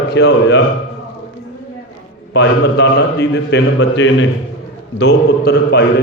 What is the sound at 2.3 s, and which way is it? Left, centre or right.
A man's voice, left.